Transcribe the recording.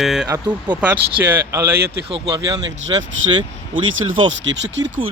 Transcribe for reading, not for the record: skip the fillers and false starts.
A tu popatrzcie aleje tych ogławianych drzew przy ulicy Lwowskiej. Przy kilku